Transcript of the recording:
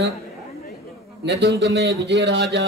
නෙදුන්ගමේ Vijayaraja.